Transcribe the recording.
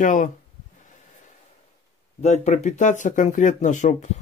Дать пропитаться конкретно, чтоб